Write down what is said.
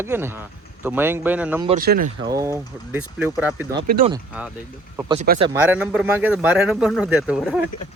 લાગે ને? તો મયંકભાઈના નંબર છે ને હું ડિસ્પ્લે ઉપર આપી દઉં ને? હા, દઈ દો. તો પછી પાછા મારા નંબર માંગે તો મારા નંબર ન દેતો, બરાબર?